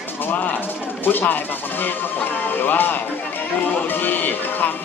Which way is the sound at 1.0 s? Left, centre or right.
Left.